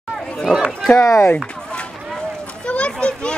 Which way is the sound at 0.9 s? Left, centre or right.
Left.